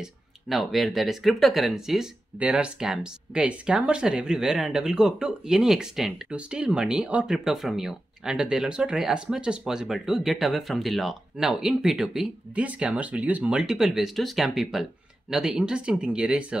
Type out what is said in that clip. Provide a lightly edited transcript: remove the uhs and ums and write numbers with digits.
Now, where there is cryptocurrencies, there are scams. Guys, scammers are everywhere and will go up to any extent to steal money or crypto from you. And they'll also try as much as possible to get away from the law. Now, in P2P, these scammers will use multiple ways to scam people. Now, the interesting thing here is